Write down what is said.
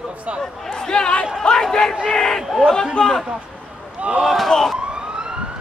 Hajde, Erblin!